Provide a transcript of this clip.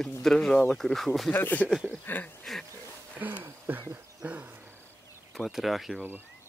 Дрожала крыху. Потряхивала.